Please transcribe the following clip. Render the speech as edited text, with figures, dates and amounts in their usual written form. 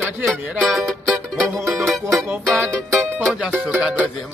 Admirar. Morro do Corcovado, Pão de Açúcar, dois Irmãos.